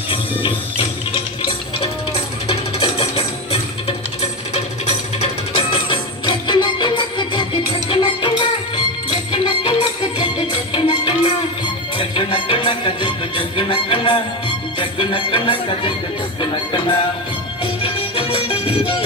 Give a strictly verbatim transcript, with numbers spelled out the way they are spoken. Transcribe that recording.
ಜಗ್ ನಕ್ ನಕ್ ಜಗ್ ಜಗ್ ನಕ್.